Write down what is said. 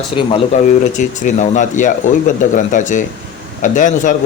श्री मालुका विरचित श्री नवनाथ या ओवीबद्ध ग्रंथाचे अध्यायानुसार.